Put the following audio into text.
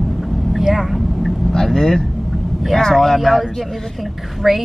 Yeah. I did? Yeah, That's all that matters. You always get me looking crazy.